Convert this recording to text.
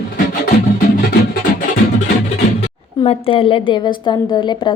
ಮತ್ತು ಅಲ್ಲೇ ದೇವಸ್ಥಾನದಲ್ಲೇ.